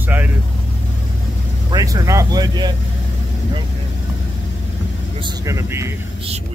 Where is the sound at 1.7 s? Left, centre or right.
Centre.